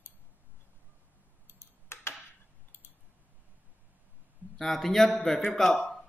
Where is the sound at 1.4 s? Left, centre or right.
Left.